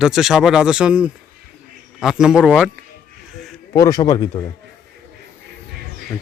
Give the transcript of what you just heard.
এটা হচ্ছে সাভার রাজাসন 8 নম্বর ওয়ার্ড, পৌরসভার ভিতরে।